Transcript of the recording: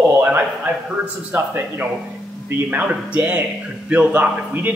And I've heard some stuff that, you know, the amount of dead could build up. If we didn't